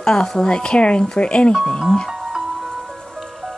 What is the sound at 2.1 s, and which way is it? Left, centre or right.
Music, centre.